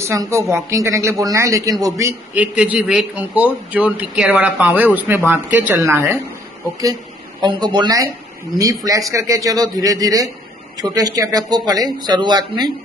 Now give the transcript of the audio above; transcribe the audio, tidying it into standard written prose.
Patient को walking करने के लिए बोलना है, लेकिन वो भी 1 kg wait उनको जो टीकेआर वाला पाँव है उसमें बांध के चलना है। ओके, और उनको बोलना है नी फ्लेक्स करके चलो, धीरे धीरे छोटे स्टेप रखो पहले शुरुआत में।